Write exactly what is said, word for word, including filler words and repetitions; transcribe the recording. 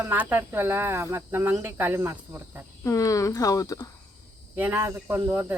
ಮಾತಾಡ್ತೀವಲ್ಲ, ಮತ್ತು ನಮ್ಮ ಅಂಗಡಿ ಖಾಲಿ ಮಾಡಿಸ್ಬಿಡ್ತಾರೆ. ಹ್ಮ್ ಹೌದು. ಏನಾದಕ್ಕೊಂದು ಹೋದ್ರೆ.